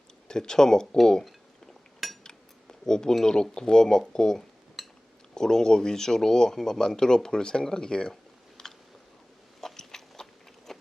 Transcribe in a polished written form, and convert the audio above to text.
데쳐 먹고 오븐으로 구워 먹고 그런 거 위주로 한번 만들어 볼 생각이에요.